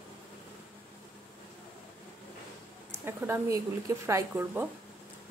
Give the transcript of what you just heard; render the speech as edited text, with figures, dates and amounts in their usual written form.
এখন আমি এগুলিকে ফ্রাই করব।